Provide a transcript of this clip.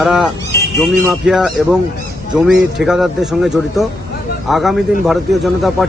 তারা জমি মাফিয়া এবং জমি ঠিকাদারদের সঙ্গে জড়িত। আগামী দিন ভারতীয় জনতা পার্টি।